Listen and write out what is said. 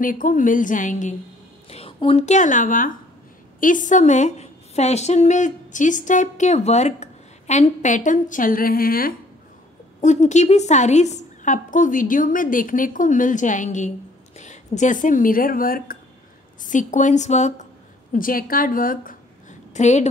को मिल जाएंगे। उनके अलावा इस समय फैशन में जिस टाइप के work and pattern चल रहे हैं उनकी भी साड़ीज आपको वीडियो में देखने को मिल जाएंगी, जैसे mirror work, sequence work, jacquard work, thread।